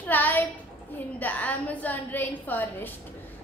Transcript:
Tribe in the Amazon rainforest.